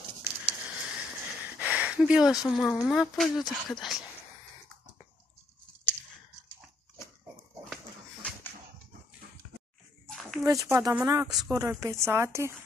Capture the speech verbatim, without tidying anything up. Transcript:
Bile su malo napolju, tako dalje. Već pada mrak, skoro je pet sati.